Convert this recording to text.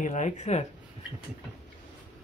He likes it.